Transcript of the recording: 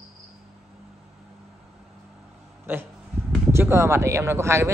Đây, trước mặt này em nó có hai cái vết.